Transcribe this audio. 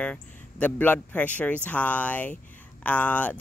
The blood pressure is high.